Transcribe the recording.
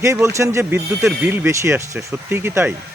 এই বলছেন যে বিদ্যুতের বিল বেশি আসছে, সত্যিই কি তাই?